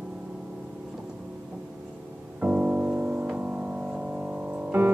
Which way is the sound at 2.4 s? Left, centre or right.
Right.